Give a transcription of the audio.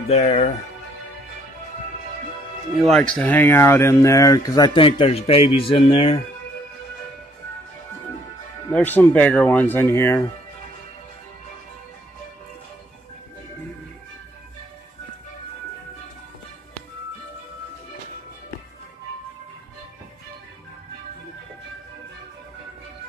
There. He likes to hang out in there because I think there's babies in there. There's some bigger ones in here.